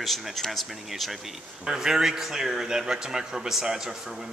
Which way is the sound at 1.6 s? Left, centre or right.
Centre.